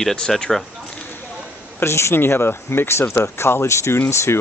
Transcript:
Etc. But it's interesting you have a mix of the college students who